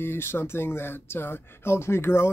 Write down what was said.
Something that helps me grow.